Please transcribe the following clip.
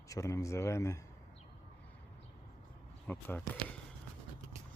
Чорним зелене. Отак.